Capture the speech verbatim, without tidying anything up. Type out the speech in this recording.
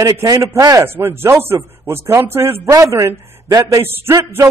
And it came to pass, when Joseph was come to his brethren, that they stripped Joseph.